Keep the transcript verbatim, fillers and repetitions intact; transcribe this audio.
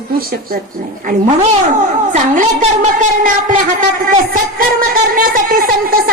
शकत नाही. आणि म्हणून चांगले कर्म करणं आपल्या हातात, ते सत्कर्म करण्यासाठी संत.